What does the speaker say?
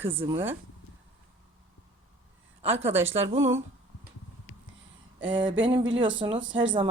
Kızımı. Arkadaşlar bunun benim biliyorsunuz her zaman.